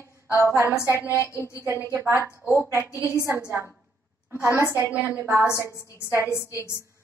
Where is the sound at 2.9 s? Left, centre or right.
Left.